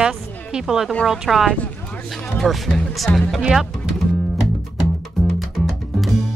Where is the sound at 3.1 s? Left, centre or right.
Left.